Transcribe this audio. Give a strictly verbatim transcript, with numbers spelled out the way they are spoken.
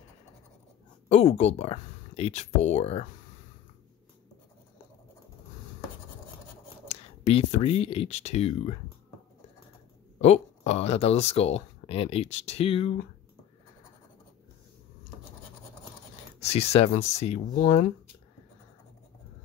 Oh, gold bar. H four. B three, H two. Oh, uh, I thought that was a skull. And H two. C seven, C one.